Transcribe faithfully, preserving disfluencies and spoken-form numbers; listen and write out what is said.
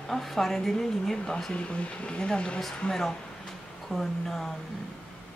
A fare delle linee base di contouring. Intanto poi sfumerò con um,